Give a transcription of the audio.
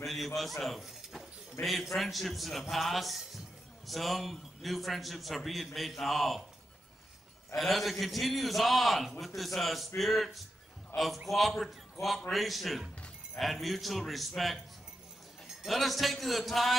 Many of us have made friendships in the past. Some new friendships are being made now. And as it continues on with this spirit of cooperation and mutual respect, let us take the time.